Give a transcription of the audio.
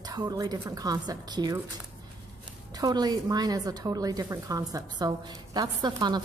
Totally different concept, cute. Totally, mine is a totally different concept. So that's the fun of